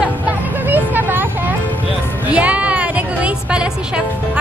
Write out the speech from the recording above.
Nag-Waze ka ba, Chef? Yes. Yeah, nag-Waze pala si Chef.